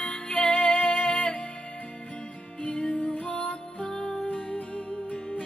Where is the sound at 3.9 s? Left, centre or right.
Centre.